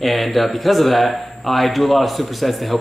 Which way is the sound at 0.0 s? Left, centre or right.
Centre.